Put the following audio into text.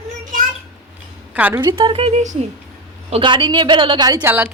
কারুরই তরকারি দিসনি? ও গাড়ি নিয়ে বেরোলো গাড়ি চালাতে।